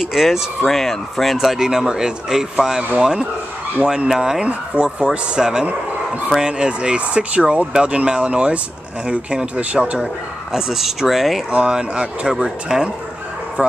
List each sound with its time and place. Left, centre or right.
0.0 s speech: centre
4.5 s speech: right
10.5 s speech: centre
11.5 s speech: right
13.6 s speech: right